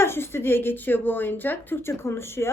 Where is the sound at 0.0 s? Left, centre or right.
Left.